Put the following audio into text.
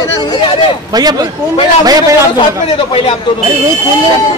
भैया भैया, पहले आप साथ में दे दो, पहले आप दोनों।